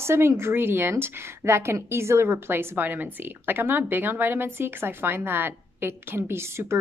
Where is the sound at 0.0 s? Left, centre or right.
Right.